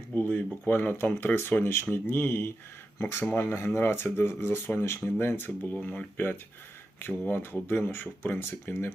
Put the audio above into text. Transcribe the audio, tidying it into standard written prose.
Були, і буквально там 3 сонячні дні, і максимальна генерація за сонячний день це було 0,5 кВт годину, що в принципі не.